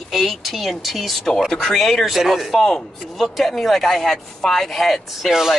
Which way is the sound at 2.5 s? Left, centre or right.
Centre.